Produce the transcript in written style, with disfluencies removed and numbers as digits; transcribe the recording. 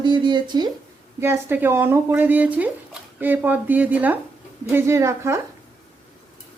দিয়ে দিয়েছি, গ্যাসটাকে অনও করে দিয়েছি। এরপর দিয়ে দিলাম ভেজে রাখা।